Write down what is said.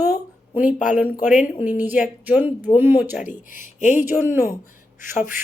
উনি পালন করেন। উনি নিজে একজন ব্রহ্মচারী, এই জন্য সব।